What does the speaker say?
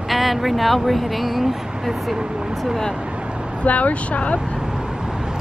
And right now we're heading, let's see, we're going to the flower shop.